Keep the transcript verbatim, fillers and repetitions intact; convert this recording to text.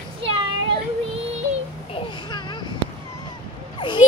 Charlie.